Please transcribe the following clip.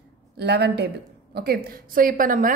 11 table. Okay, so இப்போ நம்ம